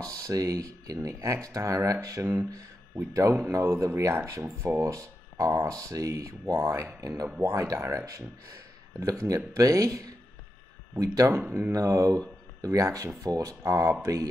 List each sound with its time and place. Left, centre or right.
0.0 s speech: right
3.6 s speech: right
11.7 s speech: right